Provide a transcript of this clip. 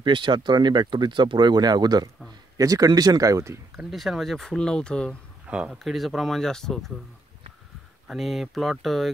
PS 76 आणि बॅक्टोरिजचा प्रयोग होण्या अगोदर याची कंडिशन काय होती? कंडिशन म्हणजे फुल नव्हतं, किडीचं प्रमाण जास्त होतं आणि प्लॉट.